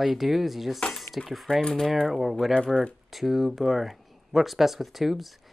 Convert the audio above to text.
All you do is you just stick your frame in there, or whatever tube, or works best with tubes.